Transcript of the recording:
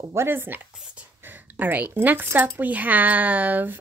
What is next? All right, next up we have